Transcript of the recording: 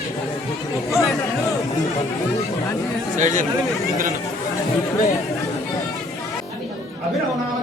అభినవ.